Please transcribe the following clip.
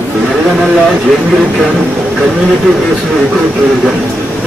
Nallamala jungle camp community based eco tourism.